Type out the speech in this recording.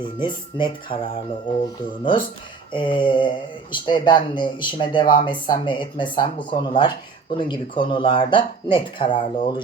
Net kararlı olduğunuz, işte ben işime devam etsem mi etmesem bu konular, bunun gibi konularda net kararlı olacak.